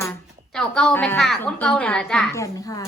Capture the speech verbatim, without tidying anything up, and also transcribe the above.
เจ้าเก่าแม่ค่ะคนเก่าเนี่ยล่ะจ้า ขอนแก่นค่ะ